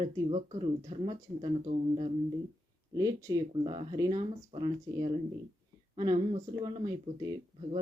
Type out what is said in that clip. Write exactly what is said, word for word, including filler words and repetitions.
ప్రతి ఒక్కరూ ధర్మచింతనతో ఉండాలండి. లేట్ చేయకుండా హరినామ స్మరణ చేయాలండి. మనం ముసలి వాళ్ళం అయిపోతే భగవద్.